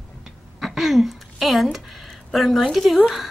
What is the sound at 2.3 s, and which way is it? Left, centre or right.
Speech, centre.